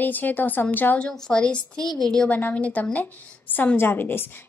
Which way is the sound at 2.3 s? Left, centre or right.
Left.